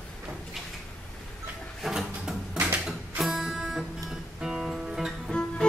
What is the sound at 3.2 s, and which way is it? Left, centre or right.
Music, centre.